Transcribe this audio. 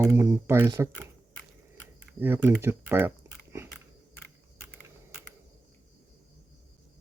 หมุนไปสัก f 1.8